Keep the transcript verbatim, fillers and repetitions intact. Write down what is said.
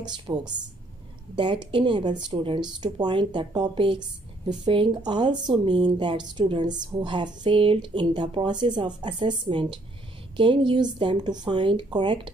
Textbooks that enable students to point the topics. Referring also mean that students who have failed in the process of assessment can use them to find correct.